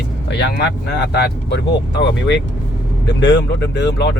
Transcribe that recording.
ใส่ยางมัดนะอัตราบริโภคเท่ากับ MU-X เดิมๆรถเดิมๆล้อ